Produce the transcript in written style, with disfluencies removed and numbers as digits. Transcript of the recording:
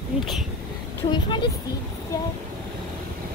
Can we find a seed still?